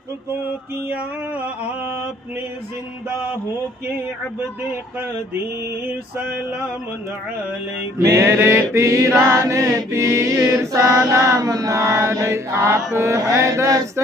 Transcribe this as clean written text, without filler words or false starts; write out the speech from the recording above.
को किया आपने जिंदा हो के अब्द कदीर सलाम अलैक। मेरे पीराने पीर सलाम अलैक, आप है दस्त।